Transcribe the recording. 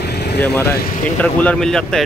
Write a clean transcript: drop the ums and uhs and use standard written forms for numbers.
ये हमारा इंटरकूलर मिल जाता है।